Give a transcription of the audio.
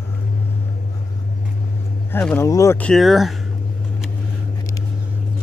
Having a look here.